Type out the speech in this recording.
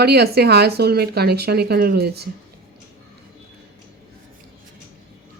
আসছে, high soulmate connection এখানে রয়েছে।